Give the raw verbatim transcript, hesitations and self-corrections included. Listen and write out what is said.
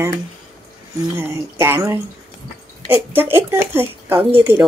À, cạn ít, chắc ít nước thôi, còn như thì đủ.